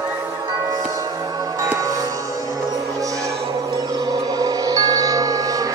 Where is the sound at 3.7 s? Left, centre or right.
Right.